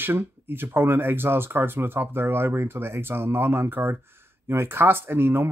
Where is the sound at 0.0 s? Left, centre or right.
Right.